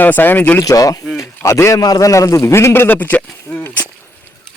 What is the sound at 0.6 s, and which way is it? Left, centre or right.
A man's voice, left.